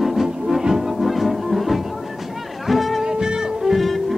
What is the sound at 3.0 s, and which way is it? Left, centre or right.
Music, right.